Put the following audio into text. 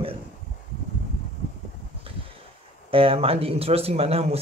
عندي interesting معناها.